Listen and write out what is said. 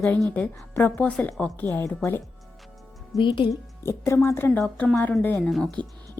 കഴിഞ്ഞിട്ട് proposal okay ആയതുപോലെ. വീട്ടിൽ എത്രമാത്രം ഡോക്ടർമാരുണ്ട് എന്ന് നോക്കി.